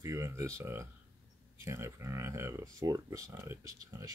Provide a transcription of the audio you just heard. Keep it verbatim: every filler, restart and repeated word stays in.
Viewing this uh, can opener, I have a fork beside it just to kind of